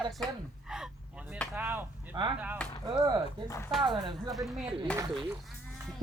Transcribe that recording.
จักเส้น 7 เมตร 20 7 เมตร 20 เออ 7 เมตร 20 เลยนะเพื่อเป็นเมตร ตุ๋ย